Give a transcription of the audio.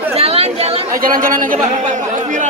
Jalan-jalan. Ayo jalan-jalan aja, Pak.